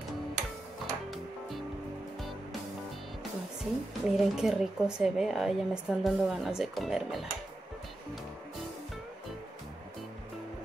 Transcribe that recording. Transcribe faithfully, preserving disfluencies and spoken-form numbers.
Así, miren qué rico se ve. Ay, ya me están dando ganas de comérmela.